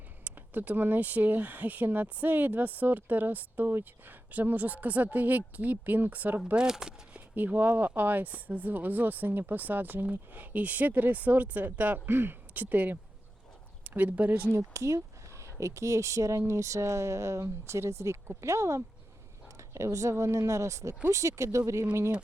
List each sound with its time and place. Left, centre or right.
0.3 s speech: right
6.6 s speech: centre
7.3 s speech: right
14.7 s speech: right